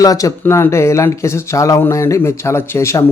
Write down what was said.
ఇలా చెప్తున్నా అంటే ఇలాంటి కేసెస్ చాలా ఉన్నాయండి, మేము చాలా చేశాము.